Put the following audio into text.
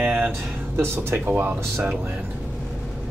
And this will take a while to settle in.